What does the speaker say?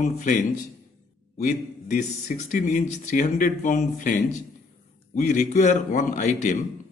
Flange. With this 16-inch 300 pound flange, we require one item.